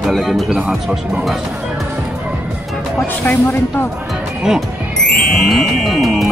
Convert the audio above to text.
Lalagyan mo siya ng hot sauce, ibang lasa. Coach, try mo rin to.